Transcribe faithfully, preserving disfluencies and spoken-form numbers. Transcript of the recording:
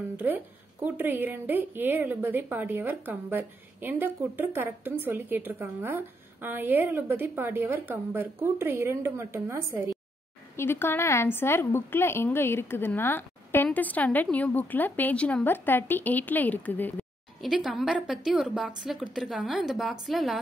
ஒன்று, கூற்று இரண்டு ஏர் எழுபதை பாடியவர் கம்பர். எந்த கூற்று கரெக்டுன்னு சொல்லி கேட்டிருக்காங்க. ஏர் எழுபதை பாடியவர் கம்பர், கூற்று இரண்டு மட்டும்தான் சரி. இதுக்கான ஆன்சர் புக்கில் எங்கே இருக்குதுன்னா tenth standard new புக்கில் page number thirty எயிட்டில் இருக்குது. இது கம்பரை பற்றி ஒரு பாக்ஸில் கொடுத்துருக்காங்க. அந்த பாக்ஸில்.